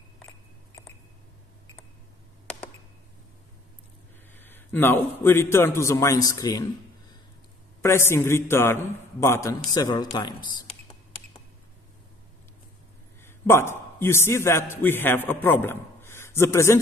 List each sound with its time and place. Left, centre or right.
4.3 s a man's voice: centre
7.8 s a man's voice: centre
13.2 s a man's voice: centre